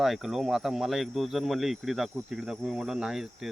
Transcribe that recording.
ऐकलो. मग आता मला एक दोन जण म्हणले इकडे दाखवू, तिकडे दाखवू. मी म्हणलं नाही ते.